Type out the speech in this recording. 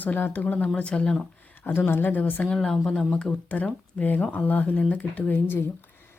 സ്വലാത്തുകളും നമ്മൾ ചൊല്ലണം. അത് നല്ല ദിവസങ്ങളിലാവുമ്പോൾ നമുക്ക് ഉത്തരം വേഗം അള്ളാഹുവിൽ നിന്ന് കിട്ടുകയും ചെയ്യും.